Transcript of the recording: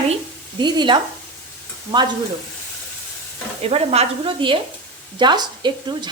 আমি দিয়ে দিলাম মাছগুলো। এবারে মাছগুলো দিয়ে জাস্ট একটু।